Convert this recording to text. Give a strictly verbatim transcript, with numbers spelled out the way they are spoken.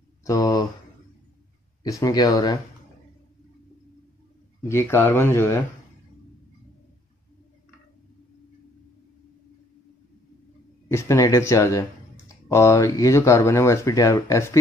तो इसमें क्या हो रहा है, ये कार्बन जो है इस पे नेगेटिव चार्ज है और ये जो कार्बन है वो S P S P.